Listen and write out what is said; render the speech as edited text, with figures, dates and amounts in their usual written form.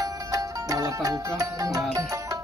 ভালা থাকুক্কা। আর